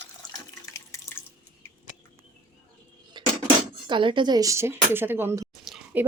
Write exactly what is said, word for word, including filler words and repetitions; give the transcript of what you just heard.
কালারটা যা এসছে সেই সাথে গন্ধ। এবার।